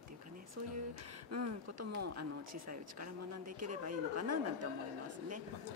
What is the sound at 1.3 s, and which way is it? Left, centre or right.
A woman's voice, right.